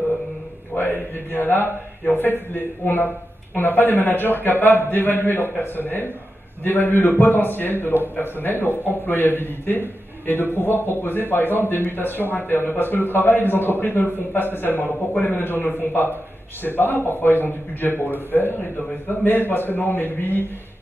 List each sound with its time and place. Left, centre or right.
0.7 s a man's voice: left